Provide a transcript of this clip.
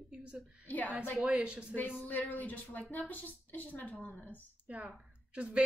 He was a nice boy. It's just they literally just were like, no, it's just mental illness. Yeah. Just